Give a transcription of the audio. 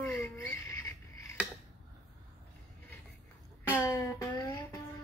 (no speech)